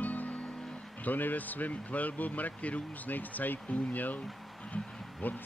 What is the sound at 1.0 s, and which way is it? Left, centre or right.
Speech, left.